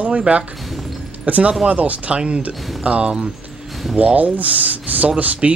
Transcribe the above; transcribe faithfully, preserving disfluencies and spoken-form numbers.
The way back. It's another one of those timed um, walls, so to speak.